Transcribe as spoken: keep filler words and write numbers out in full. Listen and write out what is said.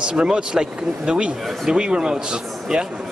Remotes like the Wii, the Wii remotes. Yeah.